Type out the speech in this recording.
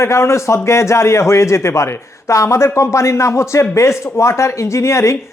কারণে সদগায়ে জারিয়া হয়ে যেতে পারে। তো আমাদের কোম্পানির নাম হচ্ছে best water engineering.